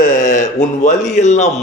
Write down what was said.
உன் வலி எல்லாம்.